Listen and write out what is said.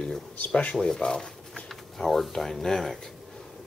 You, especially about our dynamic